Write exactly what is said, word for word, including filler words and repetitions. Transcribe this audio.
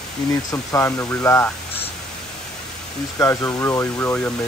You need some time to relax. These guys are really, really amazing.